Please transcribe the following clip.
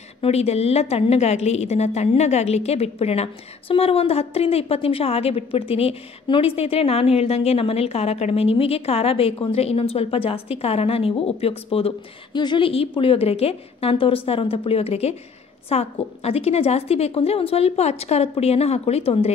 ನೋಡಿ, ಇದೆಲ್ಲ ತಣ್ಣಗಾಗಲಿ, ಇದನ್ನು ತಣ್ಣಗಾಗಲಿಕ್ಕೆ ಬಿಟ್ಬಿಡೋಣ. ಸುಮಾರು ಒಂದು 10ರಿಂದ 20 ನಿಮಿಷ ಹಾಗೆ ಬಿಟ್ಬಿಡ್ತೀನಿ. ನೋಡಿ ಸ್ನೇಹಿತರೆ, ನಾನು ಹೇಳ್ದಂಗೆ ನಮ್ಮನೇಲಿ ಖಾರ ಕಡಿಮೆ, ನಿಮಗೆ ಖಾರ ಬೇಕು ಅಂದರೆ ಇನ್ನೊಂದು ಸ್ವಲ್ಪ ಜಾಸ್ತಿ ಖಾರನ ನೀವು ಉಪಯೋಗಿಸ್ಬೋದು. ಯೂಶ್ವಲಿ ಈ ಪುಳಿಯೋಗರೆಗೆ, ನಾನು ತೋರಿಸ್ತಾ ಇರೋಂಥ ಪುಳಿಯೋಗರೆಗೆ ಸಾಕು. ಅದಕ್ಕಿಂತ ಜಾಸ್ತಿ ಬೇಕು ಅಂದರೆ ಒಂದು ಸ್ವಲ್ಪ ಅಚ್ಚ ಖಾರದ ಪುಡಿಯನ್ನು ಹಾಕೊಳ್ಳಿ, ತೊಂದರೆ.